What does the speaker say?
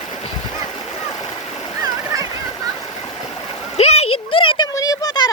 ఏ ఇద్దరు అయితే మునిగిపోతారు.